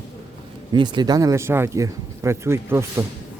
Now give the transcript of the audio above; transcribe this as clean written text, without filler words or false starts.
Ні сліда не лишають і працюють просто.